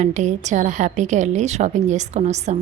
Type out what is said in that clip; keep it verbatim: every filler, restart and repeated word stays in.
అంటే చాలా హ్యాపీగా వెళ్ళి షాపింగ్ చేసుకొని వస్తాము.